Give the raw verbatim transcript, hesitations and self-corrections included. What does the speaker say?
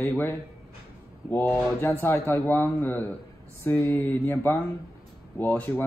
伟，我将在台湾呃四年半，我喜欢。